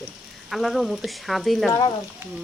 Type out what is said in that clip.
আল্লাহর রহমতে স্বাদই লাগবে।